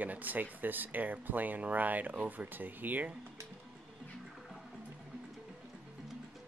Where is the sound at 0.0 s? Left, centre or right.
Right.